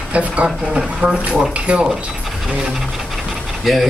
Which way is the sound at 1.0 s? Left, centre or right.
Right.